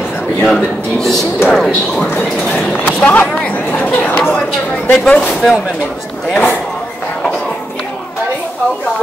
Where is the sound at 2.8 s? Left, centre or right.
Left.